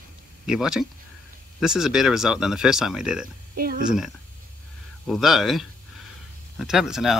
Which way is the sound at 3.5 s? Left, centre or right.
Right.